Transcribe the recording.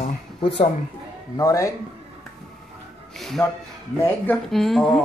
Put some nutmeg, or